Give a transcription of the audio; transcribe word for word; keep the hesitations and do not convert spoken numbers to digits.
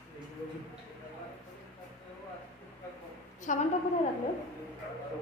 সাবানটা কোথায় রাখলো?